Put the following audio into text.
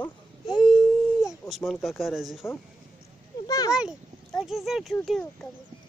عثمان کاکا راځي. ښه. ولې؟ چې زه ډوډۍ وکړم.